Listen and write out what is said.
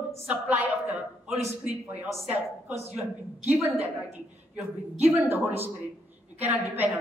Supply of the Holy Spirit for yourself because you have been given the anointing. You have been given the Holy Spirit. You cannot depend on